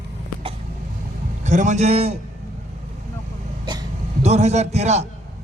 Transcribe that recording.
खरं म्हणजे 2013.